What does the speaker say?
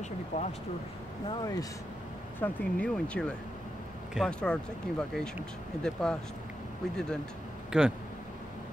Especially pastors. Now is something new in Chile. Okay. Pastors are taking vacations. In the past, we didn't. Good.